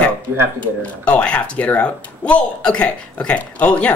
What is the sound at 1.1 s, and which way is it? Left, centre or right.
Speech, centre.